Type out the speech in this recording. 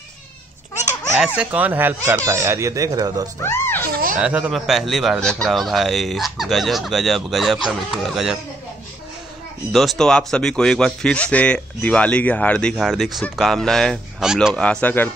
ऐसे कौन हेल्प करता है यार, ये देख रहे हो दोस्तों, ऐसा तो मैं पहली बार देख रहा हूँ भाई। गजब गजब गजब का मिठू है, गजब। दोस्तों आप सभी को एक बार फिर से दिवाली के हार्दिक हार्दिक शुभकामनाएं। हम लोग आशा करते।